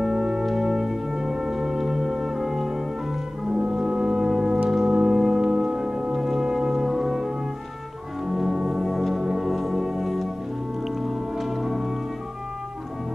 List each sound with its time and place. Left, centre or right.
0.0 s music: centre
3.4 s brass instrument: centre
4.6 s music: centre